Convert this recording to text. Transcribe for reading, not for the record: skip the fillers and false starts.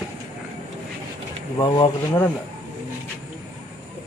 Di bawah kedengeran nggak?